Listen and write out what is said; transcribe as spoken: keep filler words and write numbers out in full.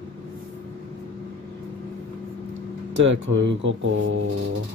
即係佢嗰個。